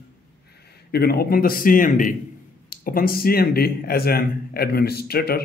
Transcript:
You can open the CMD. Open CMD as an administrator.